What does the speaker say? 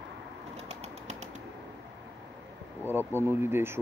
Bu Arap'la Nudi de eşi.